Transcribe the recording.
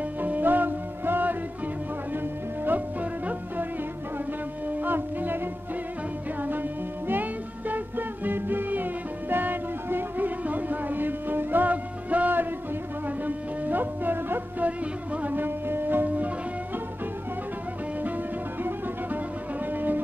Doktor civanım, doktor doktor imanım, ah neler istiyor canım, ne istersen vereyim ben senin olayım. Doktor civanım, doktor doktor imanım.